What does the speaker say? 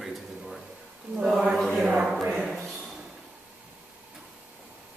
Pray to the Lord. Lord, hear our prayers.